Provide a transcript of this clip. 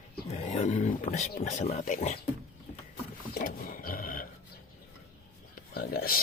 Ngayon, punas-punasan natin. Itong tumagas.